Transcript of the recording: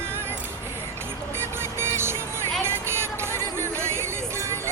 উঠতে বইতে সময় লাগে।